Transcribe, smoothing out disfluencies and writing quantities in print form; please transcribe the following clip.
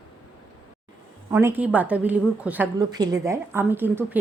অনেকেই বাতাবি লেবুর খোসাগুলো ফেলে দেয়, আমি কিন্তু।